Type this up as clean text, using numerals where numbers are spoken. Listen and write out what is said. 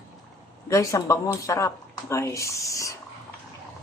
Guys, ang bango, sarap, guys.